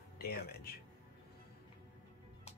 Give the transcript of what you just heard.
Damage.